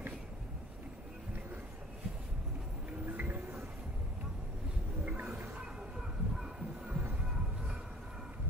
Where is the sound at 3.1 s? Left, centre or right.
Right.